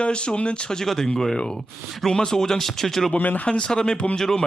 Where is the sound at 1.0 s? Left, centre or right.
Centre.